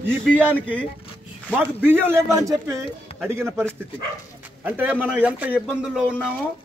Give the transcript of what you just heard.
ఈ బియ్యానికి మాకు బియ్యం లేవా అని చెప్పి అడిగిన పరిస్థితి. అంటే మనం ఎంత ఇబ్బందుల్లో ఉన్నామో.